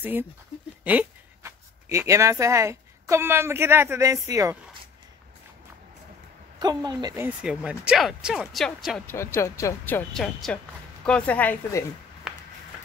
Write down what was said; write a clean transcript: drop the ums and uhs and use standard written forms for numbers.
See? Eh? You know say hi? Come on, make it out to them see you. Come on, make them see you, man. Cho, cho, cho, cho, cho, cho, cho, cho, cho, cho. Go say hi to them.